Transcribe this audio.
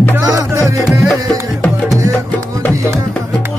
चादर है, ये बड़े औलिया।